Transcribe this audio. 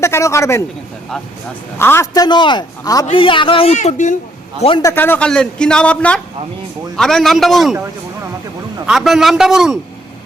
কেন কাটবেন? আসতে নয়, আপনি আগে উত্তর দিন, ফোনটা কেন কাটলেন? কি নাম আপনার? আমি বলছি। আপনার নামটা বলুন। বলুন, আমাকে বলুন না। আপনার নামটা বলুন।